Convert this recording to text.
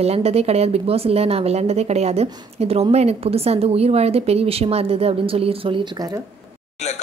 விளையாண்டதே கிடையாது, big pass இல்லை நான் விளையாண்டதே கிடையாது, இது ரொம்ப எனக்கு புதுசாக இருந்து உயிர் வாழதே பெரிய விஷயமா இருந்தது அப்படின்னு சொல்லிட்டு இருக்காரு. இல்ல.